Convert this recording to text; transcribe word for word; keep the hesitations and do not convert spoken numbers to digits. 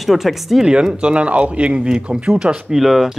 Nicht nur Textilien, sondern auch irgendwie Computerspiele.